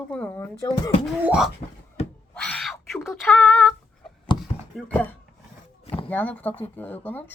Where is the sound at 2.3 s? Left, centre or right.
Centre.